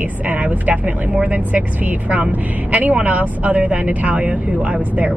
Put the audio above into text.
And I was definitely more than 6 feet from anyone else other than Natalia, who I was there